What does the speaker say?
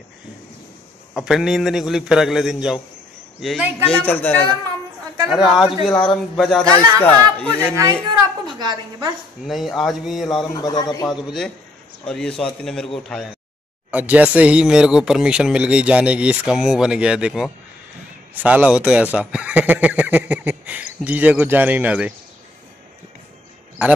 और फिर नींद नहीं खुली, फिर अगले दिन जाओ, यही चलता रहता। अरे आज भी अलार्म बजा था इसका, आपको जगाएंगे और आपको भगा देंगे बस। नहीं, आज भी अलार्म बजा था 5 बजे और ये स्वाति ने मेरे को उठाया। और जैसे ही मेरे को परमिशन मिल गई जाने की, इसका मुंह बन गया। देखो साला हो तो ऐसा। जीजा को जाने ही ना दे। अरे।